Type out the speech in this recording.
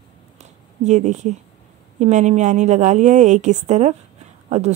ये देखिए, ये मैंने म्यानी लगा लिया है, एक इस तरफ और दूसरा।